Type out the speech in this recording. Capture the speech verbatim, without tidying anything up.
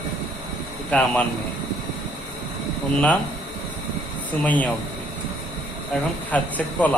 এটা আমার মেয়ে, ওর নাম সুমাইয়া অগ্নি। এখন খাচ্ছে কলা।